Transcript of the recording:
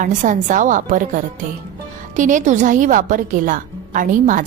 माणसांचा वापर करते. तिने तुझाही वापर केला आणि माझा.